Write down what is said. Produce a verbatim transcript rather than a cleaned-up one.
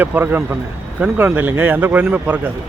பிறக்கிறேன்னு சொன்னேன். பெண் குழந்தை இல்லைங்க, எந்த குழந்தையுமே பிறக்காது.